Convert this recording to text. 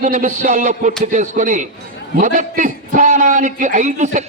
నిమిషాల్లో పూర్తి చేసుకుని మొదటి స్థానానికి 5